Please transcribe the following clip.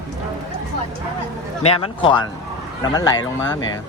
แม่มันขอน แล้วมันไหลลงมาแหม